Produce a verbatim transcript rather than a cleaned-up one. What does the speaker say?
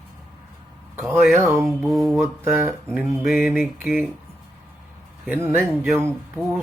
காயாம்பூ ஒத்த நின்மேனிக்கு என் நெஞ்சம் பூ.